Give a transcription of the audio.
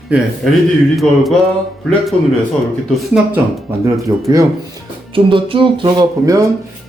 예, LED 유리거울과 블랙톤으로 해서 이렇게 또 수납장 만들어 드렸고요. 좀 더 쭉 들어가 보면